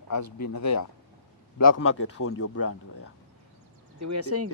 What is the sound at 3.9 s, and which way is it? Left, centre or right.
Speech, right.